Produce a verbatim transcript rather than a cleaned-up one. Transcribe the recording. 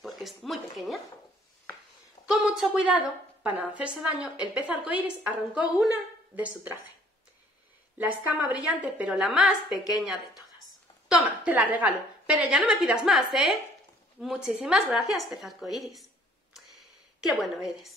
Porque es muy pequeña. Con mucho cuidado, para no hacerse daño, el pez arcoíris arrancó una de su traje. La escama brillante, pero la más pequeña de todas. Toma, te la regalo, pero ya no me pidas más, ¿eh? Muchísimas gracias, pez arcoíris. Qué bueno eres.